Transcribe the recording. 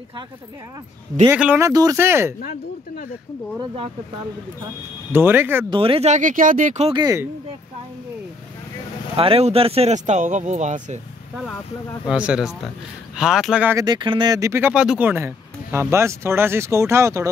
दिखा के तो ले। देख लो ना दूर से। ना दूर तो ना देखूं, दोरे जाके चाल के दिखा। दोरे जाके क्या देखोगे? देख पाएंगे। अरे उधर से रास्ता होगा, वो वहां से। चल हाथ लगा के वहां से रास्ता। हाथ लगा के देखने दीपिका पादुकोण है। हाँ बस थोड़ा सा इसको उठाओ थोड़ा।